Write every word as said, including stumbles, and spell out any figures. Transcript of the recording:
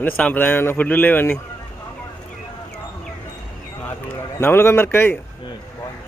అన్ని సాంప్రదాయమైన ఫుడ్లు లేవన్నీ. నమలుగా మిరకాయ.